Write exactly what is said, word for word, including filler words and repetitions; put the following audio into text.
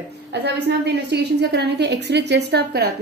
अच्छा, अब इसमें आपने इन्वेस्टिगेशन क्या कराने थे? X ray chest आप कराते।